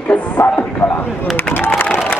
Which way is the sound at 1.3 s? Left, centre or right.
Left.